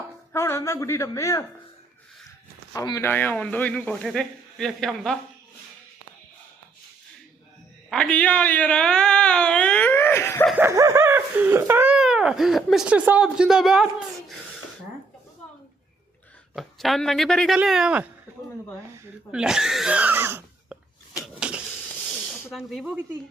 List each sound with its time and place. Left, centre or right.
0.3 s speech: centre
2.7 s speech: centre
7.9 s speech: centre
10.6 s speech: centre
16.6 s speech: centre
21.3 s a sound: centre
22.5 s speech: centre